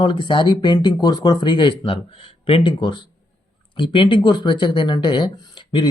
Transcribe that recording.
వాళ్ళకి sari painting course కూడా ఫ్రీగా ఇస్తున్నారు. Painting course. ఈ పెయింటింగ్ కోర్స్ ప్రత్యేకత ఏంటంటే మీరు.